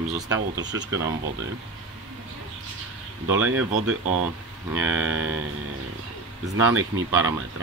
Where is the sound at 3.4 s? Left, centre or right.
Right.